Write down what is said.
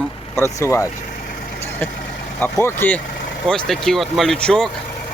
Працювати. А поки ось такий от малючок.